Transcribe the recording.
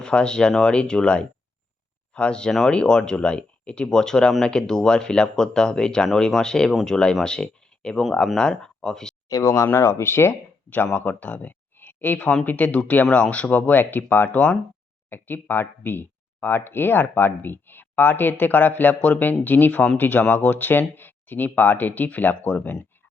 1st January, July, 1st January or July. এটি বছর আপনাকে দুবার ফিল আপ করতে হবে, জানুয়ারি মাসে এবং জুলাই মাসে, এবং আপনার অফিসে জমা করতে হবে। এই ফর্মটিতে দুটি আমরা অংশ পাবো, একটি পার্ট ওয়ান, একটি part B, part এ আর part B. Part এতে কারা ফিল আপ করবেন? যিনি ফর্মটি জমা করছেন তিনি পার্ট এটি ফিল আপ করবেন।